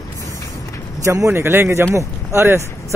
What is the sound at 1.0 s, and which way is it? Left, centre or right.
Speech, right.